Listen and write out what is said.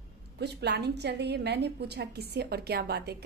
कुछ प्लानिंग चल रही है। मैंने पूछा किससे और क्या बातें।